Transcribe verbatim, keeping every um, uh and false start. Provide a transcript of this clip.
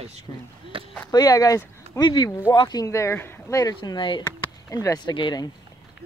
Ice cream. But yeah, guys, we be walking there later tonight, investigating.